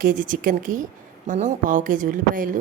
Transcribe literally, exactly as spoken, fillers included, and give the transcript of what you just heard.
KG చికెన్కి మనం పావు కేజీ ఉల్లిపాయలు.